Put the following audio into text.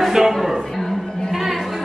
No more.